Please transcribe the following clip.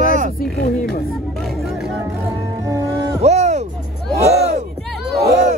Verso, 5 rimas. Uou! Uou! Uou!